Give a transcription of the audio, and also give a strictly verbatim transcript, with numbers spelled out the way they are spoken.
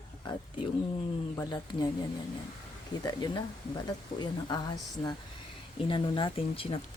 At yung balat niya, yan, yan, yan. Kita nyo na, balat po yan ng ahas na inano natin, chinap.